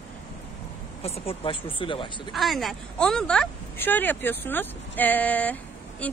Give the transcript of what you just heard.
Pasaport başvurusuyla başladık. Aynen. Onu da şöyle yapıyorsunuz.